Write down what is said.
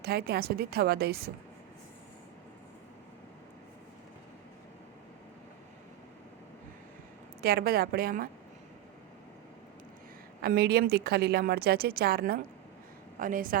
થાય ત્યાં સુધી થવા દઈશું. ત્યારબાદ આપણે આમાં આ મીડિયમ તીખા લીલા મરચાં છે 4 નંગ અને